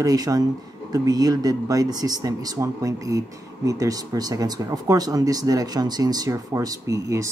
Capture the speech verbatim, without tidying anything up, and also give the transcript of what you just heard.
To be yielded by the system is one point eight meters per second square. Of course, on this direction, since your force P is